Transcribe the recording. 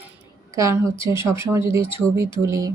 কারণ হচ্ছে সবসময় যদি ছবি তুলি।